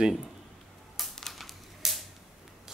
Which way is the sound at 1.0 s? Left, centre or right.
Centre.